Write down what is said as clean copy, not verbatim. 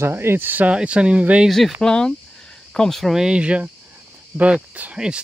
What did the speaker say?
It's an invasive plant, comes from Asia, but it's